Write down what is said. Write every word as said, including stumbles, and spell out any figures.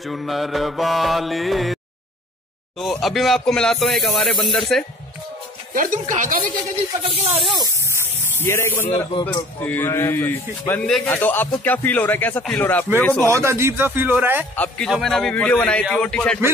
चुनर वाली। तो अभी मैं आपको मिलाता हूँ एक हमारे बंदर से। यार तुम कहाँ कहाँ से क्या क्या चीज पकड़ के ला रहे हो? ये रहा एक बंदर। बंदे के। हाँ, तो आपको क्या फील हो रहा है, कैसा फील हो रहा है आपको? मेरे को बहुत अजीब सा फील हो रहा है। आपकी जो मैंने अभी वीडियो बनाई थी वो टी शर्ट।